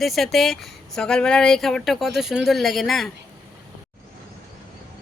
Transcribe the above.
সাথে সকালবেলার এই খাবারটা কত সুন্দর লাগে না?